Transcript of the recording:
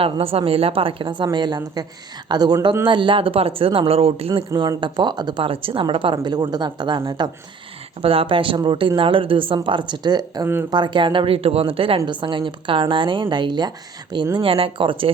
നടണ സമയമല്ല, പറിക്കണ സമയമല്ല എന്നൊക്കെ. അതുകൊണ്ടൊന്നല്ല അത് പറിച്ചത്. നമ്മൾ റോട്ടിൽ നിൽക്കുന്ന കണ്ടപ്പോൾ അത് പറിച്ച് നമ്മുടെ പറമ്പിൽ കൊണ്ട് നട്ടതാണ് കേട്ടോ. അപ്പോൾ അത് ആ പാഷൻ ഫ്രൂട്ട് ഇന്നാളൊരു ദിവസം പറിച്ചിട്ട് പറിക്കാണ്ട് അവിടെ ഇട്ട് പോന്നിട്ട് 2 ദിവസം കഴിഞ്ഞപ്പോൾ കാണാനേ ഉണ്ടായില്ല. അപ്പോൾ ഇന്ന് ഞാൻ കുറച്ച്.